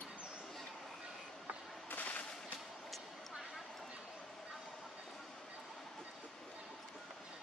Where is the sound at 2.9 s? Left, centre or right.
Centre.